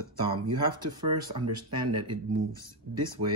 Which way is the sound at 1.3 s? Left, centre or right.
Right.